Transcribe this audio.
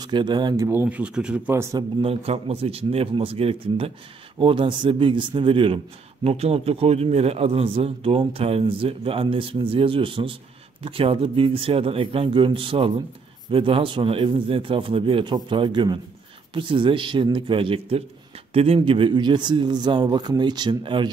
Ya da herhangi bir olumsuz kötülük varsa bunların kalkması için ne yapılması gerektiğini de oradan size bilgisini veriyorum. Nokta nokta koyduğum yere adınızı, doğum tarihinizi ve anne isminizi yazıyorsunuz. Bu kağıdı bilgisayardan ekran görüntüsü alın ve daha sonra evinizin etrafında bir yere toprağa gömün. Bu size şirinlik verecektir. Dediğim gibi ücretsiz yıldızname bakımı için Ercüment